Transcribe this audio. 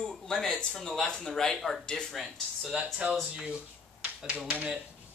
Limits from the left and the right are different, so that tells you that the limit